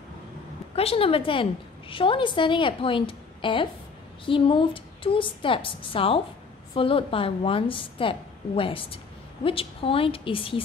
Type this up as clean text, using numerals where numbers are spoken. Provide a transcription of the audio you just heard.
Question number 10. Sean is standing at point F. He moved 2 steps south, followed by 1 step west. Which point is he